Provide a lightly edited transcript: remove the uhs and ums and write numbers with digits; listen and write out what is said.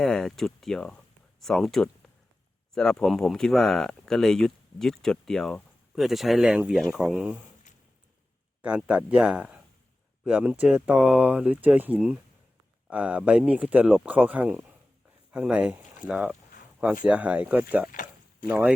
จุดเดียว2จุด สำหรับผมคิดว่าก็เลยยึดจุดเดียว เพื่อจะใช้แรงเหวี่ยงของ การตัดหญ้า เผื่อมันเจอตอหรือเจอหิน ใบมีดก็จะหลบเข้าข้างในแล้วความเสียหายก็จะ น้อย